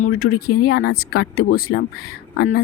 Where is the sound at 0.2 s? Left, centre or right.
Left.